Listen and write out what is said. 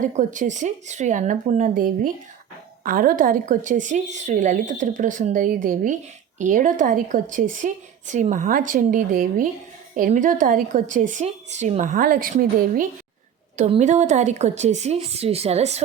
తారీఖు వచ్చేసి శ్రీ అన్నపూర్ణదేవి, 6వ తారీఖు వచ్చేసి శ్రీ లలిత త్రిపుర సుందరి దేవి, 7వ తారీఖు వచ్చేసి శ్రీ మహాచండీదేవి, 8వ తారీఖు వచ్చేసి శ్రీ మహాలక్ష్మీదేవి, 9వ తారీఖు వచ్చేసి శ్రీ సరస్వతి.